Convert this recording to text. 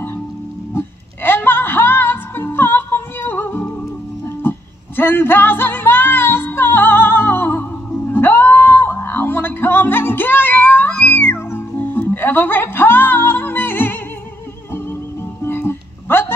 And my heart's been far from you, 10,000 miles gone. No, I wanna come and give you every part of me. But